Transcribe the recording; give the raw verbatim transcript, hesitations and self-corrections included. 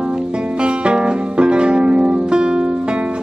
(no speech)